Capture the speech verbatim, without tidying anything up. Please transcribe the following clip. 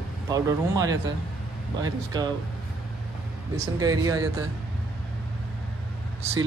Powder room आ जाता है, बाहर इसका बेसिन का एरिया आ जाता है।